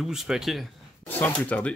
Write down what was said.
12 paquets. Sans plus tarder,